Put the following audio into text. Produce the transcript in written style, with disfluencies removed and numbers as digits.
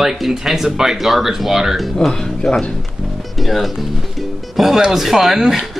Like intensified garbage water. Oh, God. Yeah. Well, that was fun.